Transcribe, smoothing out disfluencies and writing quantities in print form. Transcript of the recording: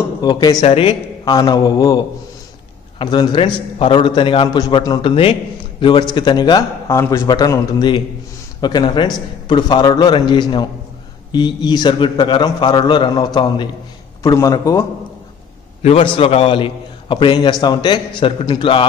ఒకేసారి ఆన్ అవ్వవు. అర్థమైంది friends? Forward తనిగా on push button ఉంటుంది, రివర్స్కి తనిగా on push button ఉంటుంది. ఓకేనా ఫ్రెండ్స్? ఇప్పుడు ఫార్వర్డ్లో రన్ చేసినాం. ఈ సర్క్యూట్ ప్రకారం ఫార్వర్డ్లో రన్ అవుతూ ఉంది. ఇప్పుడు మనకు రివర్స్లో కావాలి. అప్పుడు ఏం చేస్తామంటే సర్క్యూట్ని